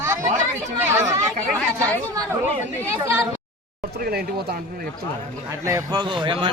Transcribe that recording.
Water ఇచ్చింది, current ఇచ్చారు, కొన్ని ఎందుకు ఇచ్చారు? నేను ఇంటికి పోతా అంటున్నా, చెప్తున్నాను. అట్లా చెప్పకు. ఏమన్నా.